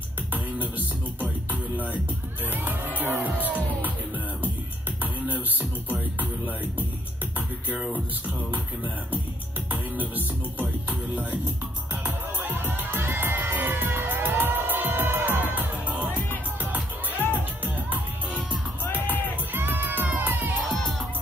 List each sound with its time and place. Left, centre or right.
0.3 s beatboxing: right
1.2 s music: right
2.5 s speech: right
5.0 s music: right
7.7 s music: right
9.9 s speech: right
11.9 s music: right
16.1 s music: left
17.3 s music: right
19.0 s music: left
19.5 s music: right